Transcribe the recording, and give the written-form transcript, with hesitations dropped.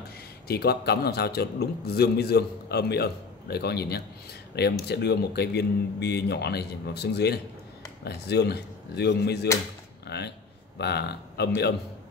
Thì các bác cắm làm sao cho đúng dương với dương, âm với âm. Đây các bác nhìn nhé. Đây em sẽ đưa một cái viên bi nhỏ này vào xuống dưới này. Đây, dương này, dương với dương. Đấy, và âm với âm.